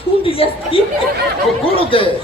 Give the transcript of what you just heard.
Tu pigliasti? Cu culu te?